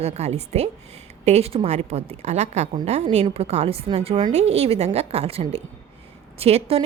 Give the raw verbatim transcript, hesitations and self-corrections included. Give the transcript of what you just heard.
కాలిస్తే టేస్ట్ మారిపోద్ది. అలా కాకుండా నేను ఇప్పుడు కాలుస్తున్నాను చూడండి, ఈ విధంగా కాల్చండి. చేత్తోనే.